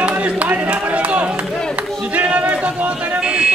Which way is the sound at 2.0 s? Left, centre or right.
Right.